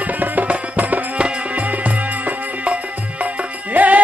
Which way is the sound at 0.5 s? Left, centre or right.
Right.